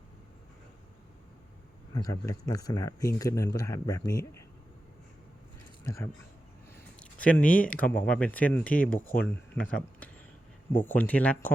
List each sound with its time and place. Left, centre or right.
1.9 s speech: centre
5.8 s speech: centre
7.0 s a sound: centre
7.4 s speech: left
7.7 s speech: centre